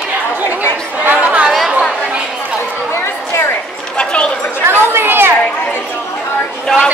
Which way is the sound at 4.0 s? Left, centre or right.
Left.